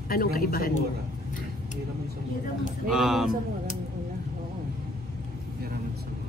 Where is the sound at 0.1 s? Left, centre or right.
Left.